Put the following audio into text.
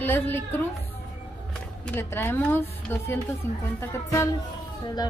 Leslie Cruz y le traemos 250 quetzales. Es la